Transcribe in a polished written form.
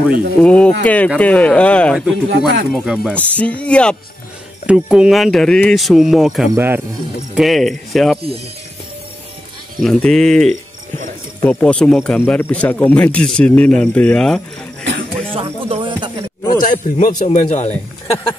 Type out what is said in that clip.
Oke. Itu dukungan Sumo Gambar. Siap. Dukungan dari Sumo Gambar. Oke, siap. Nanti Bopo Sumo Gambar bisa komen di sini nanti ya. Cak Brimob sampean soalnya.